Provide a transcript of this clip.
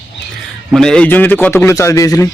মানে এই জমিতে কতগুলো চাষ দিয়েছিলি?